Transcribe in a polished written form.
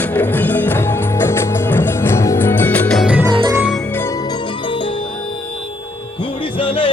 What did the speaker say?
ಗುಡಿಸಲ.